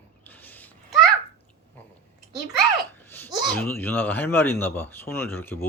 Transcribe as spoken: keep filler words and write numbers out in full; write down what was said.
이불. 윤, 유나가 할 말이 있나 봐. 손을 저렇게 모.